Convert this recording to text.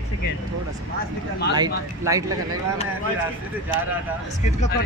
थोड़ा सा light light लगा, लाइट। मैं ऐसे रास्ते से जा रहा था।